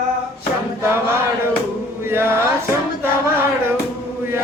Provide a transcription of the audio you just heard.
क्षमता वाढवूया, क्षमता वाढवूया.